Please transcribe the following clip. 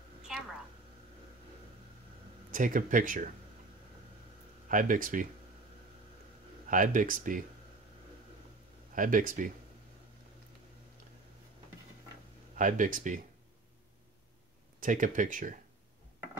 Camera. Take a picture. Hi, Bixby. Hi, Bixby. Hi, Bixby. Hi, Bixby. Take a picture.